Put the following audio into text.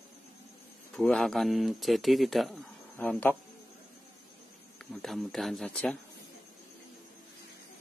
Buah akan jadi tidak rontok. Mudah-mudahan saja.